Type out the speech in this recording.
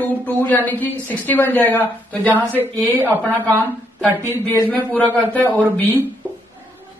2 2 यानी कि 60 बन जाएगा। तो जहां से ए अपना काम 30 डेज में पूरा करता है और बी।